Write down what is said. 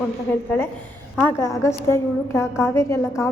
ಅಂತ ಹೇಳ್ತಾಳೆ. ಆಗ ಅಗಸ್ತ್ಯ, ಇವಳು ಕಾವೇರಿ ಅಲ್ಲ.